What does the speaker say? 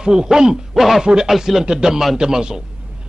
Hum wa khafuni, ali sila nte dammaa, nte Mansoo.